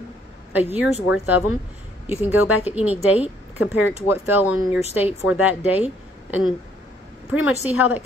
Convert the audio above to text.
A year's worth of them. You can go back at any date, compare it to what fell on your state for that day, and pretty much see how that